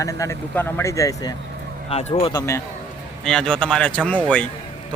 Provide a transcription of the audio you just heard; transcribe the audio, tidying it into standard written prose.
નાની નાની દુકાનો મળી જાય છે. આ જુઓ તમે, અહીંયા જો તમારે જમવું હોય.